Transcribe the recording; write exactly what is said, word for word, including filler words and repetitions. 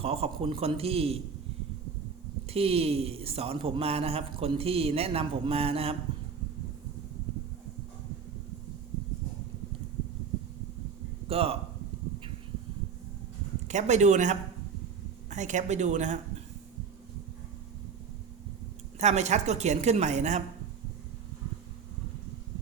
ขอขอบคุณคนที่ ที่สอนผมมานะครับ คนที่แนะนำผมมานะครับ ก็ แคปไปดูนะครับ ให้แคปไปดูนะครับ ถ้าไม่ชัดก็เขียนขึ้นใหม่นะครับ